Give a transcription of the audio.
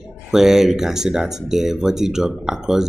where we can see that the voltage drop across